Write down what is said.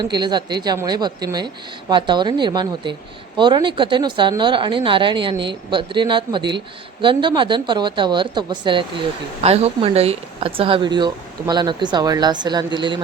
केले जाते, ज्यामुळे भक्तिमय वातावरण निर्माण होते. पौराणिक कथेनुसार नर आणि नारायण यांनी बद्रीनाथमधील गंधमादन पर्वतावर तपश्चर्या केली होती. I hope मंडळी, आजचा हा व्हिडिओ तुम्हाला नक्कीच आवडला असेल आणि दिलेली.